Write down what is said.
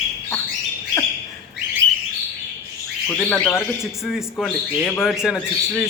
కుదిరినంత వరకు చిక్స్ తీసుకోండి. ఏ బర్డ్స్ అయినా చిక్స్.